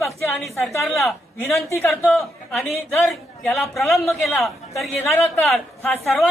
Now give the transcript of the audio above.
पक्ष आणि सरकारला विनंती करतो आणि जर याला प्रलंब केला तर येणारा काळ हा सर्व.